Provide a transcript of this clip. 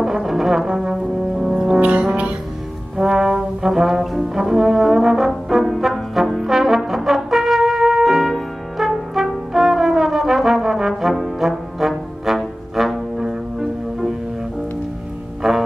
(no speech)